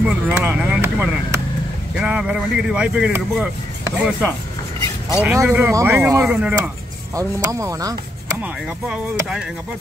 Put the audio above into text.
வந்துடும். நாங்கள் நிற்க மாட்டேன் நான். ஏன்னா வேற வண்டி கிடையாது, வாய்ப்பே கிடையாது. ரொம்ப ரொம்ப கஷ்டம். அவர் பயங்கரமாக இருக்கும் அந்த இடம். அவர் உங்க மாமாவாண்ணா? ஆமாம், எங்கள் அப்பா.